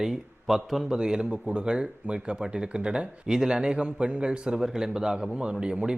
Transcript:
19 எலும்புக்கூடுகள் மீட்கப்பட்டிருக்கின்றன. இதில் அநேகம் பெண்கள், சிறுவர்கள் என்பதாகவும் அதனுடைய முடிவு.